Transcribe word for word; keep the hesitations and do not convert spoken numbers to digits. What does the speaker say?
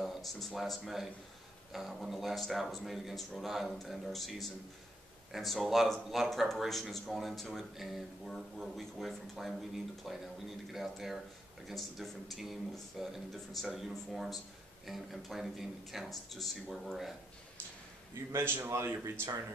Uh, since last May, uh, when the last out was made against Rhode Island to end our season. And so a lot of a lot of preparation has gone into it, and we're, we're a week away from playing. We need to play now. We need to get out there against a different team with uh, in a different set of uniforms and, and playing a game that counts to just see where we're at. You mentioned a lot of your returners.